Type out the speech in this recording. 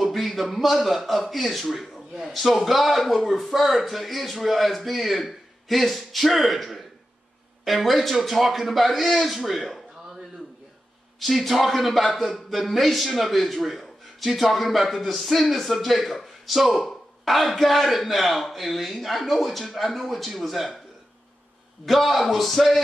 Be the mother of Israel. Yes. So God will refer to Israel as being his children. And Rachel talking about Israel. Hallelujah. She talking about the nation of Israel. She talking about the descendants of Jacob. So I got it now, Aileen. I know what you was after. God will save.